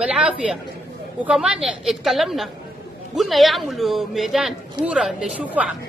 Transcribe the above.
بالعافية. وكمان اتكلمنا قلنا يعملوا ميدان كورة لشفع.